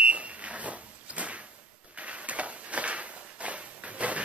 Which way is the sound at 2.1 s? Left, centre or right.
Right.